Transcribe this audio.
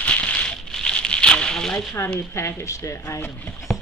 So I like how they package their items.